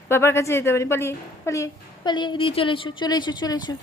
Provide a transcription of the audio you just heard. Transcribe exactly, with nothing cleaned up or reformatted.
বাবার কাছে যেতে পারি, পালিয়ে পালিয়ে পালিয়ে, এদিকে চলে এসো, চলে এসো, চলে এসো।